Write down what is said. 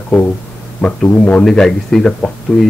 Kao ma tungo' mohon ni gaige este giya kuåtto i